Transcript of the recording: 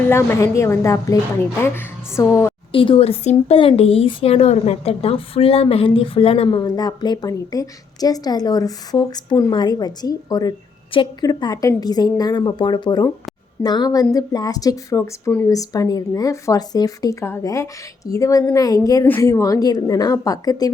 ஃபுல்லாக மெஹந்தியை வந்து அப்ளை பண்ணிட்டேன். ஸோ இது ஒரு சிம்பிள் அண்ட் ஈஸியான ஒரு மெத்தட் தான். ஃபுல்லாக மெஹந்தி ஃபுல்லாக நம்ம வந்து அப்ளை பண்ணிவிட்டு ஜஸ்ட் அதில் ஒரு ஃபோக் ஸ்பூன் மாதிரி வச்சு ஒரு checked pattern design தான் நம்ம போட போகிறோம். நான் வந்து plastic folk spoon use பண்ணியிருந்தேன் ஃபார் சேஃப்டிக்காக. இது வந்து நான் எங்கேருந்து வாங்கியிருந்தேன்னா பக்கத்து.